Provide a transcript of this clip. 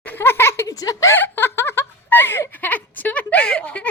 একজন একজন।